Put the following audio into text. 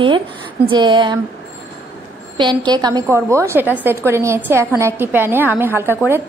যে প্যানকেক আমি করব সেটা সেট করে নিয়েছি। এখন একটি প্যানে আমি হালকা করে